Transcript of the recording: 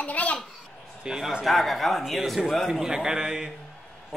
Sí, no, estaba cagado de miedo ese weón. Tenía cara de.